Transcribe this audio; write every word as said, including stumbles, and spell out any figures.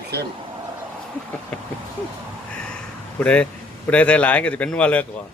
เข้ม ผู้ใดผู้ใดใส่หลายก็สิเป็นนัวเลิกบ่